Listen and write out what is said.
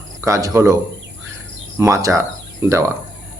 কাজ হলো মাচা দেওয়া।